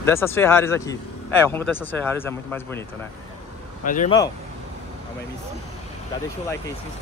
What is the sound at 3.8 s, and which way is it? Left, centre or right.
Speech, left.